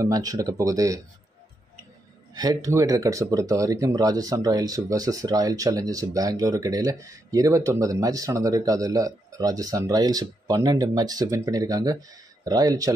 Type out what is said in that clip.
Match நடக்க போகுது. Head to head ரெக்கார்ட்ஸை பொறுத்த வரைக்கும் Rajasthan Royals versus Royal Challengers பெங்களூருக்கு இடையில் 29 மேட்ச் நடந்திருக்கு. அதில் ராஜஸ்தான் Royals 12 matches win பண்ணியிருக்காங்க. ராயல்.